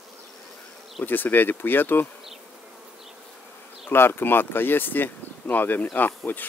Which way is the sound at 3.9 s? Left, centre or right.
Left.